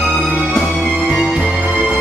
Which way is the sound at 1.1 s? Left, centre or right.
Centre.